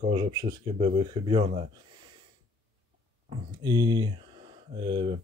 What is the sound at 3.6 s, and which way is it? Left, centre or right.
Speech, centre.